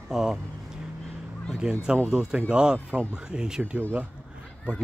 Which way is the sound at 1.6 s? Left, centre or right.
Centre.